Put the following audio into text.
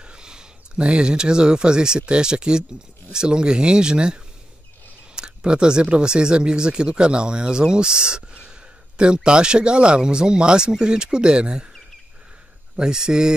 Né? E a gente resolveu fazer esse teste aqui, esse long range, né? Para trazer para vocês, amigos aqui do canal, né? Nós vamos tentar chegar lá, vamos ao máximo que a gente puder, né? Vai ser.